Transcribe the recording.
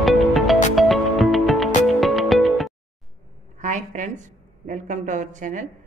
Hi friends, welcome to our channel.